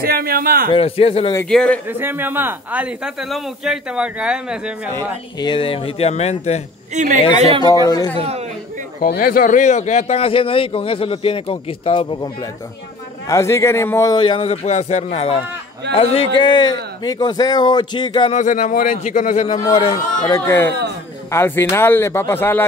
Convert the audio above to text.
Decía mi mamá. Pero si eso es lo que quiere. Decía mi mamá, alistate el lomo que hoy te va a caer, me decía mi mamá. Y definitivamente y me ese pobre Ulises, con esos ruidos que ya están haciendo ahí, con eso lo tiene conquistado por completo. Así que ni modo, ya no se puede hacer nada. Así que mi consejo, chicas, no se enamoren, chicos, no se enamoren, porque al final les va a pasar la